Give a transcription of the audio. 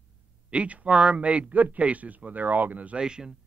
Each firm made good cases for their organization.